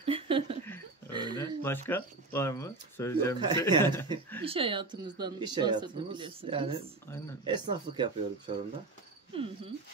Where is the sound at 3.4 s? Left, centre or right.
Centre.